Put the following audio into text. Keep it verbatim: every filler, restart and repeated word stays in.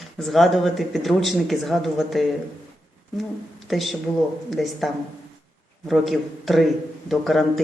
Згадувати підручники, згадувати, ну, те, що було десь там років три до карантину.